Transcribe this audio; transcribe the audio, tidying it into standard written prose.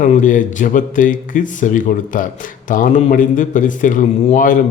அவனுடைய ஜெபத்தைக்கு செவி கொடுத்தார். தானும் மடிந்து பெலிஸ்தர்கள் 3000